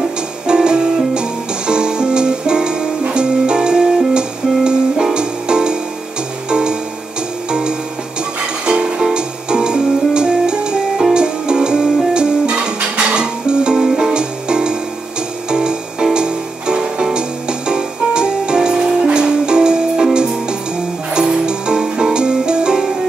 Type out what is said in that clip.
(no speech)